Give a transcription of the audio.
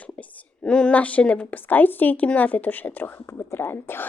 Ну, нас ще не випускають з цієї кімнати, то ще трохи повитираємо.